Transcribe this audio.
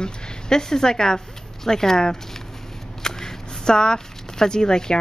This is like a soft, fuzzy like yarn.